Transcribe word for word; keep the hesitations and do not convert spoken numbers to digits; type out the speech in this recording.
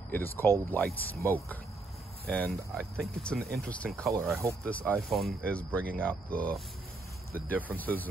It is called Light Smoke, and I think it's an interesting color. I hope this iPhone is bringing out the, the differences.